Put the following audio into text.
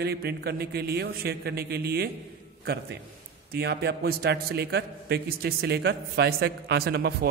लिए, प्रिंट करने के लिए और शेयर करने के लिए करते हैं। तो यहाँ पे आपको स्टार्ट से लेकर बैक स्टेज से लेकर 5 तक आंसर नंबर 4।